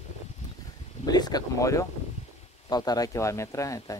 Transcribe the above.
Близко к морю, 1,5 километра, это